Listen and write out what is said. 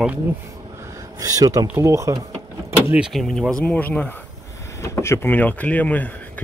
Могу. Все там плохо. Подлезть к нему невозможно. Еще поменял клеммы.